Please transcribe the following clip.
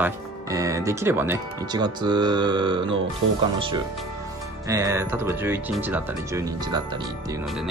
い。できればね、1月の10日の週、例えば11日だったり12日だったりっていうのでね、